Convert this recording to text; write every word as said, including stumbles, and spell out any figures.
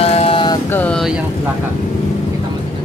Ke yang belakang. Kita masukkan.